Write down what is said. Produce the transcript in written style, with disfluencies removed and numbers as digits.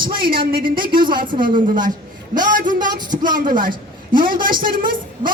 Eylemlerinde gözaltına alındılar ve ardından tutuklandılar. Yoldaşlarımız.